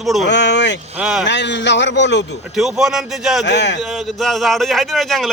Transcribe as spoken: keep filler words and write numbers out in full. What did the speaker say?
बुडवून. होय, होय. हा. नाही, लहर बोलवतो. ठेवू फोन आणि ते झाड जे आहेत ना जंगलात.